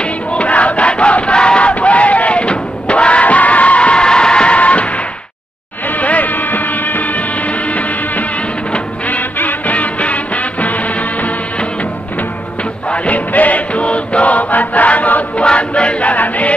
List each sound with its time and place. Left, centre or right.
0.0 s battle cry: left
4.0 s music: left
12.9 s music: left
15.4 s music: left